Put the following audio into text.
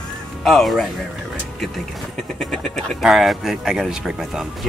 Oh, right. Good thinking. All right, I got to just break my thumb.